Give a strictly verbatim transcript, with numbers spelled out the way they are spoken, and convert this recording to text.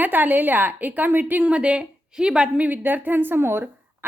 आलेल्या एका मीटिंगमध्ये ही बातमी विद्यार्थ्यांसमोर.